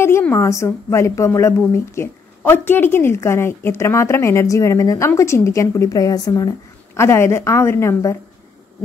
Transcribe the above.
അധികം മാസവും വലിപ്പവുമുള്ള ഭൂമിക്ക് ഒറ്റയടിക്ക് നിൽക്കാനായി എത്രമാത്രം എനർജി വേണമെന്ന് നമുക്ക് ചിന്തിക്കാൻ കൂടി പ്രയാസമാണ്. അതായത് ആ ഒരു നമ്പർ.